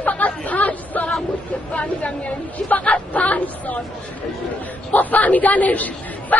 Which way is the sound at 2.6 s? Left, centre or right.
Left.